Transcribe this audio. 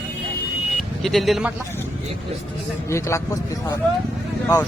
किती दिल म्हटला? 1,35,000. पाहू.